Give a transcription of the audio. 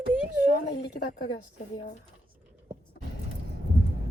Şu an 52 dakika gösteriyor.